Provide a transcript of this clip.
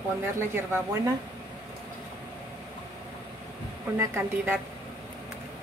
Ponerle hierbabuena, una cantidad.